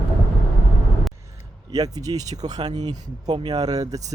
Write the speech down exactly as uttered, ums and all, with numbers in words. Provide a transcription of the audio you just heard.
Jak widzieliście, kochani, pomiar.